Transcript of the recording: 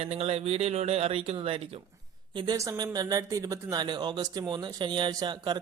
നിങ്ങളെ വീഡിയോയിലൂടെ അറിയിക്കുന്നതായിരിക്കും. ഇതേസമയം 2024 ഓഗസ്റ്റ് 3 ശനിയാഴ്ച.